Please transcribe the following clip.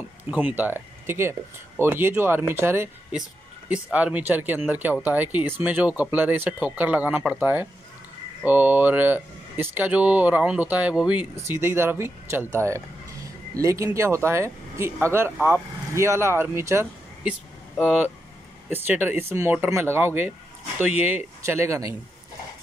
घूमता है, ठीक है। और ये जो आर्मीचर है, इस आर्मीचर के अंदर क्या होता है कि इसमें जो कपलर है इसे ठोकर लगाना पड़ता है और इसका जो राउंड होता है वो भी सीधे ही तरफ ही चलता है। लेकिन क्या होता है कि अगर आप ये वाला आर्मीचर इस स्टेटर इस मोटर में लगाओगे तो ये चलेगा नहीं।